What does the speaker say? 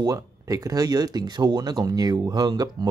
á, thì cái thế giới tiền xu nó còn nhiều hơn gấp.